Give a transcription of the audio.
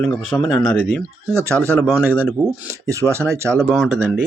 పుష్పం అని అన్నారు. ఇది ఇంకా చాలా చాలా బాగున్నాయి కదండి పువ్వు. ఈ సువాసన చాలా బాగుంటుందండి.